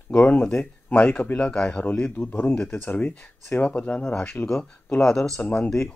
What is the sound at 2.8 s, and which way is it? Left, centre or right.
Speech, left.